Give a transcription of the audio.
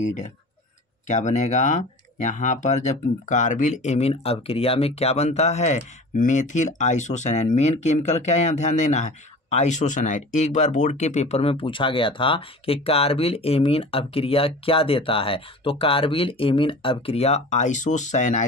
क्या बनेगा यहाँ पर? जब कार्बिल एमीन अभिक्रिया में क्या बनता है? Methyl isocyanide. Main chemical क्या है यहाँ ध्यान देना है, आइसोसाइनाइड। एक बार बोर्ड के पेपर में पूछा गया था कि कार्बिल एमीन अभिक्रिया क्या देता है, तो कार्बिल एमीन अभिक्रिया आइसोसाइनाइड।